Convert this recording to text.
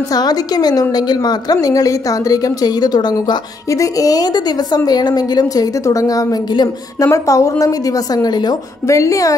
സാധിക്കുമെന്നുണ്ടെങ്കിൽ മാത്രം നിങ്ങൾ ഈ താന്ത്രികം ചെയ്തു തുടങ്ങുക. ഇത് ഏത് ദിവസം വേണമെങ്കിലും ചെയ്തു തുടങ്ങാമെങ്കിലും നമ്മൾ പൗർണമി ദിവസങ്ങളിലോ വെള്ളിയാഴ്ച.